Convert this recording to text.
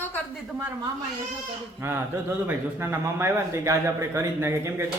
કરી દીધું મારા મામા એ જો કરી દીધું. હા, જો જો ભાઈ, જોશનાના મામા આવ્યા ને તો કે આજે આપણે કરી જ નાખીએ, કેમ કે.